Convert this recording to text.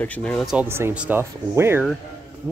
Section there, that's all the same stuff. Where?